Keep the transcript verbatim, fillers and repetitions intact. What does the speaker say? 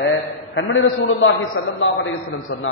கண்மணி ரசூலுல்லாஹி ஸல்லல்லாஹு அலைஹி வஸல்லம் சொன்னாங்க.